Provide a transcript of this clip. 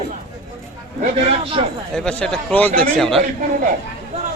এই পাশে একটা ক্রস দেখছি আমরা।